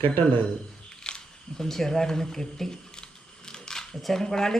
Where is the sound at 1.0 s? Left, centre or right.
Left.